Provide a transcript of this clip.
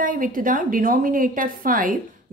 With the denominator 5.